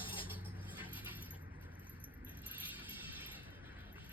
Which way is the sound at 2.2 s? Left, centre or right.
Centre.